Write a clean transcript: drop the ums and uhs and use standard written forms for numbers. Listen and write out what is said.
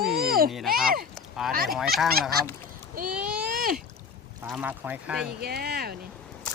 นี่นะครับปลาได้หอยข้างแล้วครับ เออ ปลามักหอยข้าง ได้อีกแล้วนี่